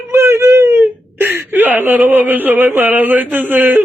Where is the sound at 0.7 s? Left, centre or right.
Right.